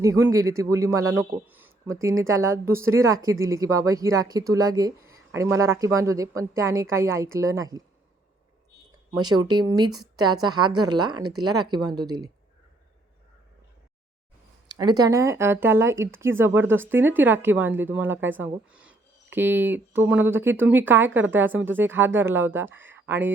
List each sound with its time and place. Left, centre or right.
0.0 s speech: centre
9.1 s speech: centre
11.0 s speech: right
11.7 s speech: centre
14.7 s speech: centre